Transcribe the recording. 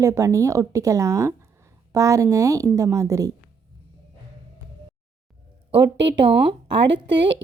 பண்ணி ஒட்டிக்கலாம். பாருங்கள், இந்த மாதிரி ஒட்டிட்டோம். அடுத்து.